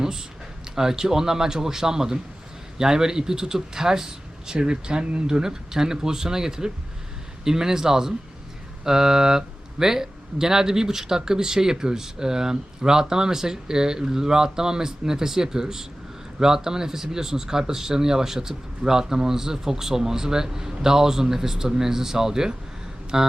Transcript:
Ki ondan ben çok hoşlanmadım. Yani böyle ipi tutup ters çevirip kendini dönüp kendi pozisyona getirip inmeniz lazım. Ve genelde 1,5 dakika biz şey yapıyoruz. Rahatlama nefesi yapıyoruz. Rahatlama nefesi biliyorsunuz kalp atışlarını yavaşlatıp rahatlamanızı, focus olmanızı ve daha uzun nefes tutabilmenizi sağlıyor.